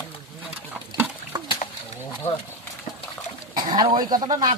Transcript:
আর ওই কথাটা না।